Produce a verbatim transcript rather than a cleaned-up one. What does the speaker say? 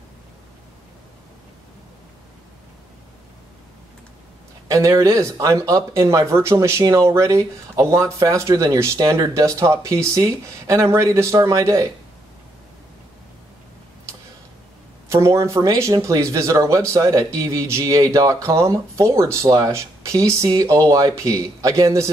And there it is. I'm up in my virtual machine already, a lot faster than your standard desktop P C, and I'm ready to start my day. For more information, please visit our website at E V G A dot com forward slash P C O I P. Again, this is